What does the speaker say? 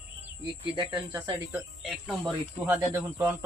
ইটটি দেখতেছেন চাচা, এটি তো এক নম্বর ইট, টুহা দিয়ে দেখুন টন।